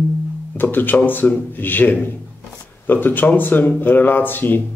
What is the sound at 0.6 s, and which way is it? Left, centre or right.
Speech, left.